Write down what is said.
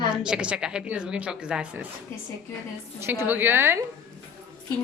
Şaka şaka. Hepiniz bugün çok güzelsiniz. Teşekkür ederiz. Siz Çünkü bugün